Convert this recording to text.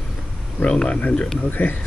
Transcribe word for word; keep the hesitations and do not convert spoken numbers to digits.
Round nine hundred. Okay.